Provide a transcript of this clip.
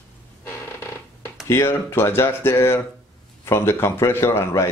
Here to adjust the air from the compressor and right.